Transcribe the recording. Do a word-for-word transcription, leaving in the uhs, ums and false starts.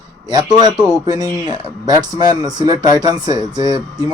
এত এত opening batsman Sylhet টাইটান্সে যে।